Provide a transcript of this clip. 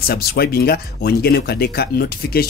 Subscribinga, onyige ne kadeka notification.